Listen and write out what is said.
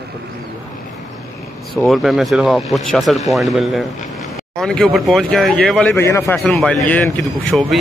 100 रुपये में सिर्फ आपको 66 पॉइंट मिल रहे हैं। दुकान के ऊपर पहुंच गए हैं। ये वाले भैया ना फैसल मोबाइल, ये इनकी शॉप भी।